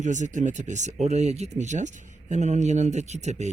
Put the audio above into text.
Gözetleme tepesi. Oraya gitmeyeceğiz. Hemen onun yanındaki tepeye.